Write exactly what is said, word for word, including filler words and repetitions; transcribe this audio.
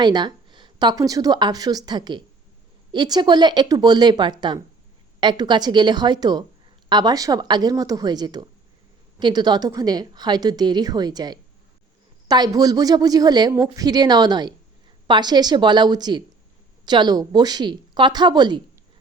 না, তখন শুধু আফসোস থাকে, ইচ্ছে করলে একটু বললেই পারতাম, একটু কাছে গেলে হয়তো আবার সব আগের মতো হয়ে যেত, কিন্তু ততক্ষণে হয়তো দেরি হয়ে যায়। তাই ভুল বোঝাবুঝি হলে মুখ ফিরিয়ে নেওয়া নয়, পাশে এসে বলা উচিত, চলো বসি, কথা বলি।